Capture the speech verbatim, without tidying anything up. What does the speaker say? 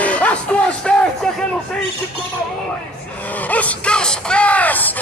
As tuas vestes reluzentes como a luz, os teus pés.